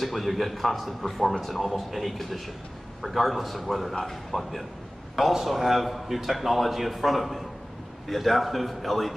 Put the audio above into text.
Basically, you get constant performance in almost any condition, regardless of whether or not you're plugged in. I also have new technology in front of me, the AdaptiveLED